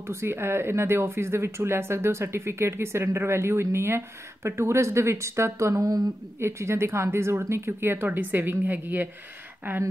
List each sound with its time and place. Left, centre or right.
0.0 s speech: right
5.8 s speech: right
6.4 s speech: right